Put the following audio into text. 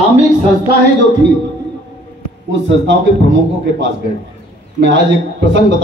धार्मिक संस्थाएं जो थी उन संस्थाओं के प्रमुखों के पास गए। मैं आज एक प्रसंग बता।